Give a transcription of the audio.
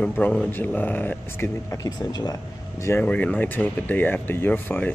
Bro, in July, excuse me, I keep saying July, January 19th, the day after your fight.